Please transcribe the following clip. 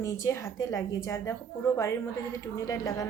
নিজে হাতে লাগিয়েছে। আর দেখো পুরো বাড়ির মধ্যে যদি টুনি লাইট লাগানো।